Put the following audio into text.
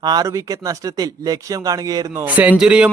6 wicket നഷ്ടത്തിൽ ലക്ഷ്യം കാണുകയായിരുന്നു. സെഞ്ചുറിയുമായി.